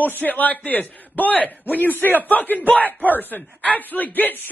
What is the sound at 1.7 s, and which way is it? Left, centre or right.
A man's voice, left.